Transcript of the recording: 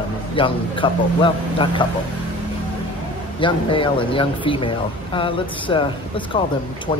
Young couple. Well, not couple. Young male and young female. Let's call them 20.